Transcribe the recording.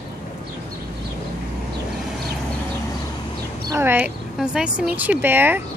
All right. It was nice to meet you, Bear.